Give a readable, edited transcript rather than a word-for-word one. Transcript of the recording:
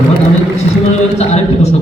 আমি শিশুমণির কাছে আরেকটি প্রশ্ন।